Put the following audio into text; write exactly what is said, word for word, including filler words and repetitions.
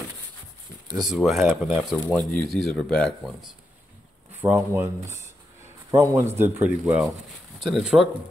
This is what happened after one use. These are the back ones. Front ones. Front ones did pretty well. It's in the truck.